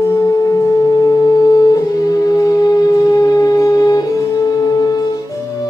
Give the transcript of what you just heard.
(no speech)